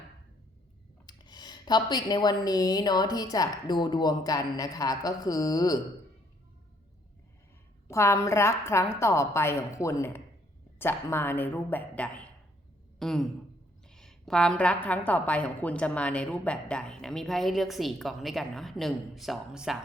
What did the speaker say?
Topic ในวันนี้เนาะที่จะดูดวงกันนะคะก็คือ ความรักครั้งต่อไปของคุณเนี่ย จะมาในรูปแบบใด ความรักครั้งต่อไปของคุณจะมาในรูปแบบใดนะมีไพ่ให้เลือก 4 กล่องด้วยกันเนาะ1 2 3